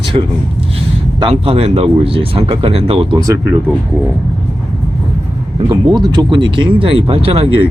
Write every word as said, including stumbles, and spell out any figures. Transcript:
처럼 땅 파낸다고 이제 산 깎아낸다고 돈 쓸 필요도 없고, 그러니까 모든 조건이 굉장히 발전하기에.